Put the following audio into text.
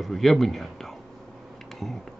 Я бы не отдал. Вот.